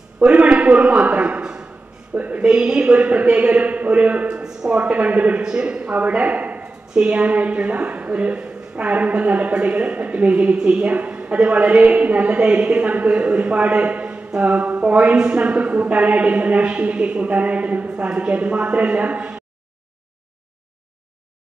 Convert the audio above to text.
ഒരു മണിക്കൂർ മാത്രം ഡെയിലി ഒരു പ്രത്യേക ഒരു സ്പോട്ട് കണ്ടുപിടിച്ച് അവിടെ ചെയ്യാനായിട്ടുള്ള ഒരു പ്രാരംഭ നടപടികൾ പറ്റുമെങ്കിൽ ചെയ്യുക. അത് വളരെ നല്ലതായിരിക്കും. നമുക്ക് ഒരുപാട് പോയിന്റ്സ് നമുക്ക് കൂട്ടാനായിട്ട്, ഇന്റർനാഷണലിലേക്ക് കൂട്ടാനായിട്ട് നമുക്ക് സാധിക്കും. അത് മാത്രമല്ല.